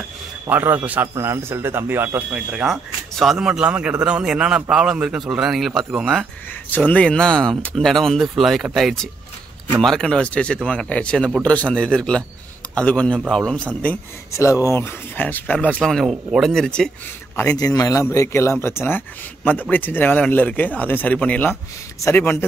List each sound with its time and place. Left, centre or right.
0.5 s a man's voice: right
1.0 s speech: right
2.6 s speech: centre
6.7 s speech: left
14.3 s speech: left
14.8 s speech: left
15.8 s speech: centre
17.6 s a man's voice: left
18.1 s speech: left